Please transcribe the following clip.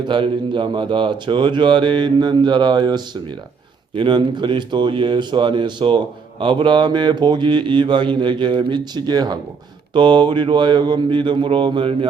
달린 자마다 저주 아래에 있는 자라 하였습니다. 이는 그리스도 예수 안에서 아브라함의 복이 이방인에게 미치게 하고 또 우리로 하여금 믿음으로 말미암아.